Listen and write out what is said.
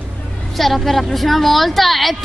Sarà per la prossima volta. E